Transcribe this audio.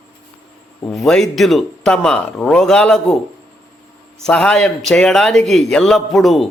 వైద్యులు తమ రోగాలకు సహాయం చేయడానికి ఎల్లప్పుడూ.